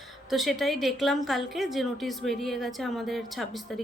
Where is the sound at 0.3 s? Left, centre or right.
Centre.